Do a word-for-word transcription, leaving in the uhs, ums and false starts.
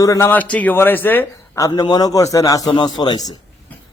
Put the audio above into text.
নামাজ ঠিকই পড়াইছে, আপনি মনে করছেন আসর নামাজ পড়াইছে।